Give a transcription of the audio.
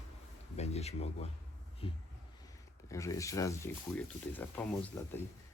Będziesz mogła. Także jeszcze raz dziękuję tutaj za pomoc dla tej.